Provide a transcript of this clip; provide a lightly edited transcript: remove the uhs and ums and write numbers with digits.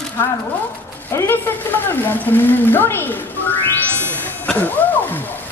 바로 앨리스 팀워크를 위한 재밌는 놀이. 오!